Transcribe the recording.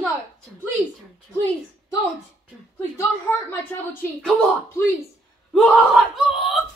No, please, please, don't. Please don't hurt my tribal chief. Come on. Please.